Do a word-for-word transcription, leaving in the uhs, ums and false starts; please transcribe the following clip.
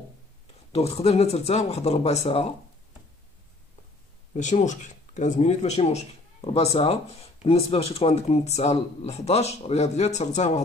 Donc تقدر هنا ترتاح واحد ربع ساعة، ماشي مشكل، quinze minutes ماشي مشكل، ربع ساعة. بالنسبة باش تكون عندك من تسعة ل حداش رياضيات، ترتاح واحد.